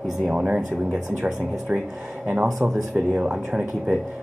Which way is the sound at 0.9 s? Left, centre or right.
Centre.